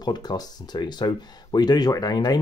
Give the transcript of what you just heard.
Podcast to listen to. So what you do is you write down your name.